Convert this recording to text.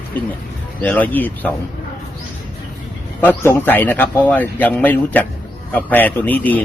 ขึ้นเนี่ยเหลือ122ก็สงสัยนะครับ เพราะว่ายังไม่รู้จักกาแฟตัวนี้ดี